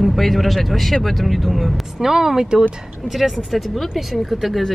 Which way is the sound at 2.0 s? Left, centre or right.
Centre.